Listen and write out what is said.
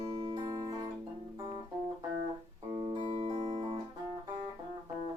(no speech)